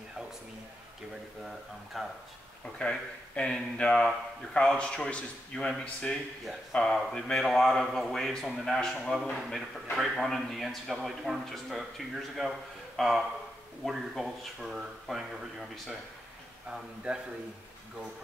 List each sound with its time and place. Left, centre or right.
2.0 s a man's voice: centre
2.8 s a man's voice: centre